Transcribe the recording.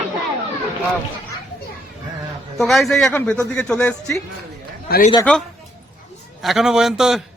তো গাইজ, এই এখন ভেতর দিকে চলে এসেছি। আর এই দেখো, এখনো পর্যন্ত।